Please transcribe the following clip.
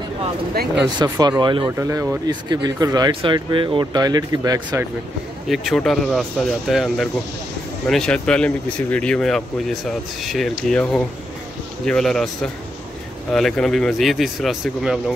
अलसफ़ा royal hotel है और इसके बिल्कुल राइट साइड पे और टॉयलेट की बैक साइड पे एक छोटा सा रास्ता जाता है अंदर को। मैंने शायद पहले भी किसी वीडियो में आपको ये साथ शेयर किया हो ये वाला रास्ता, लेकिन अभी मज़ीद इस रास्ते को मैं आप लोगों।